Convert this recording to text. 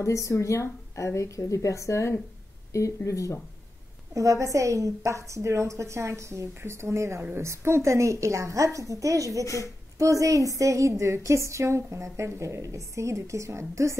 Garder ce lien avec les personnes et le vivant. On va passer à une partie de l'entretien qui est plus tournée vers le spontané et la rapidité. Je vais te poser une série de questions qu'on appelle les séries de questions à deux.